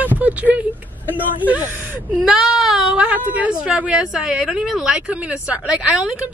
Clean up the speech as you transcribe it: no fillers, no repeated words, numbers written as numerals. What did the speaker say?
Apple drink. No, either. No, I have to get a strawberry acai. I don't even like coming to Starbucks. Like, I only come